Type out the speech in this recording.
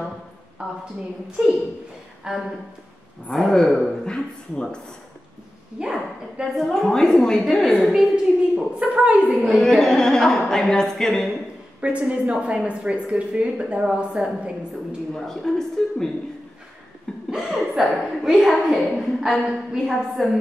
Afternoon tea. Oh, that looks Yeah, there's a lot surprisingly good. This would be for two people. Surprisingly good. I'm just kidding. Britain is not famous for its good food, but there are certain things that we do well. You understood me. So we have here, we have some.